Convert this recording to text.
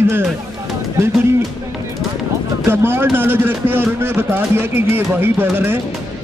बिल्कुल ही कमाल नॉलेज रखते हैं और उन्होंने बता दिया कि ये वही बॉलर है।